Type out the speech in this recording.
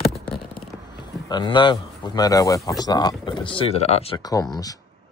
And now we've made our way past that, we can see that it actually comes